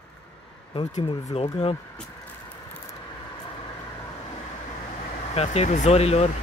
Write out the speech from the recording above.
În ultimul vlog, cartierul Zorilor.